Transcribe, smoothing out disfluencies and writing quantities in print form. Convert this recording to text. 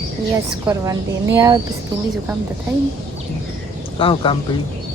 Yes કરવાનું દે નહીં આવે પછી કંઈ બીજું કામ તો થાય ને. કાં કામ પડ્યું?